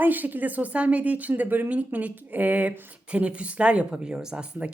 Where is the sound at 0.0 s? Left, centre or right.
Right; by 4.4 s centre.